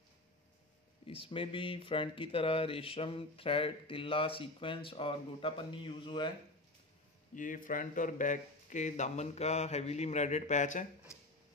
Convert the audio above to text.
इसमें भी फ्रंट की तरह रेशम, थ्रेड, तिल्ला, सीक्वेंस और गोटा पन्नी यूज़ हुआ है। ये फ्रंट और बैक के दामन का heavily embroidered patch है।